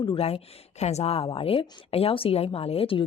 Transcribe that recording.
လူတိုင်းခံစားရပါတယ်။အယောက်စီတိုင်းမှာလည်းဒီလို။